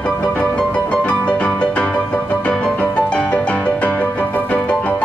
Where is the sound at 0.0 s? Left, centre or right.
Centre.